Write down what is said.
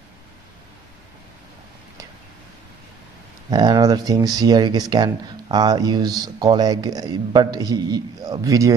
And other things here, you guys can use collage, but video.